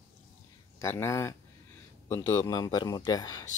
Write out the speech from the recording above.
Karena untuk mempermudah